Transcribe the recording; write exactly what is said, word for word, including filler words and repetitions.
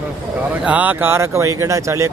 ആ കാറൊക്കെ വൈകിട്ട് ചളിയൊക്കെ.